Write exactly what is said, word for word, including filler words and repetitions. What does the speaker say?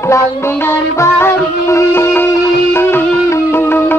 লাল মিয়ার বাড়ি।